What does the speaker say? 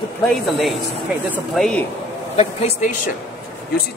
To play the lace. Okay, that's a playing, like a PlayStation. You see.